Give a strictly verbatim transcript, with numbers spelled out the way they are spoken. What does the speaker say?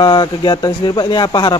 Kegiatan sendiri Pak, ini apa harapan?